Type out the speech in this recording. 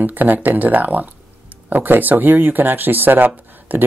Connect into that one. Okay, so here you can actually set up the